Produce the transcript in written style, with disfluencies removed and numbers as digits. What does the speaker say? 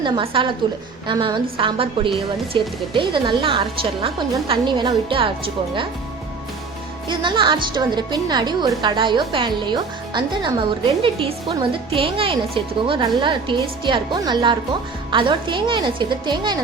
இந்த மசாலா தூள் நம்ம வந்து சாம்பார் பொடியை வந்து சேர்த்துக்கிட்டு இதை நல்லா அரைச்சிடலாம். கொஞ்சம் தண்ணி வேணால் விட்டு அரைச்சிக்கோங்க. இது நல்லா அரைச்சிட்டு வந்துட்டு பின்னாடி ஒரு கடாயோ பேன்லேயோ வந்து நம்ம ஒரு 2 டீஸ்பூன் வந்து தேங்காய் எண்ணெய் சேர்த்துக்கோங்க. நல்லா டேஸ்டியாக இருக்கும், நல்லாயிருக்கும். அதோட தேங்காய் எண்ணெய் சேர்த்து தேங்காய் எண்ணெய்.